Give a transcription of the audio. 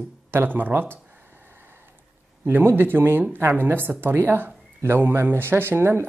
3 مرات لمدة يومين. أعمل نفس الطريقة، لو ما مشاش النمل.